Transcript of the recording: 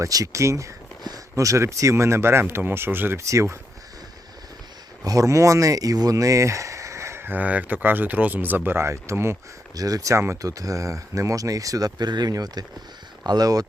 Чи кінь. Ну, жеребців ми не беремо, тому що в жеребців гормони і вони, як то кажуть, розум забирають. Тому жеребцями тут не можна їх сюди прирівнювати. Але от.